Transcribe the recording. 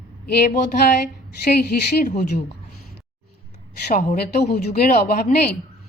এ বোধহয় সেই হিসির হুজুগ। শহরে তো হুজুগের অভাব নেই।